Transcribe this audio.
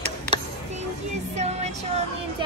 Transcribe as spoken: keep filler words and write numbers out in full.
Thank you so much, Mommy and Daddy.